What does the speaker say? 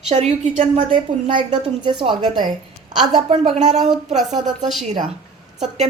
शरयू किचनमध्ये पुन्हा एकदा तुमचे स्वागत आहे. आज आपण बघणार आहोत प्रसादाचा शिरा. सत्य.